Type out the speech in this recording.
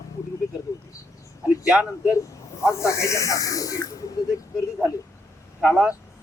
कोटी रुपये कर्ज होते आणि त्यानंतर आज टाकायच्या कारखान्यात 300 कोटीचं जे कर्ज झाले त्याला.